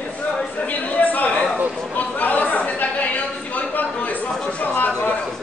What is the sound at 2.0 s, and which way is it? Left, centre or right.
Chatter, left.